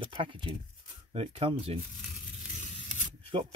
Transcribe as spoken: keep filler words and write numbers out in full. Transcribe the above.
The packaging that it comes in. It's got